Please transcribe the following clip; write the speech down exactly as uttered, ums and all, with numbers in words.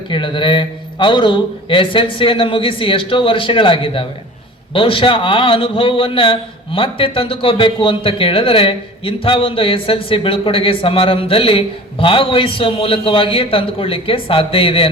ಕೇಳಿದ್ರೆ ಅವರು S L ಸಿಯನ್ನು ಮುಗಿಸಿ ಎಷ್ಟೋ ವರ್ಷಗಳಾಗಿದ್ದಾವೆ. ಬಹುಶಃ ಆ ಅನುಭವವನ್ನ ಮತ್ತೆ ತಂದುಕೋಬೇಕು ಅಂತ ಕೇಳಿದ್ರೆ ಇಂಥ ಒಂದು S L C ಬೀಳ್ಕೊಡುಗೆ ಸಮಾರಂಭದಲ್ಲಿ ಭಾಗವಹಿಸುವ ಮೂಲಕವಾಗಿಯೇ ತಂದುಕೊಳ್ಳಿಕ್ಕೆ ಸಾಧ್ಯ ಇದೆ.